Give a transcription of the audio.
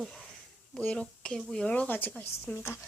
뭐 이렇게 뭐 여러 가지가 있습니다.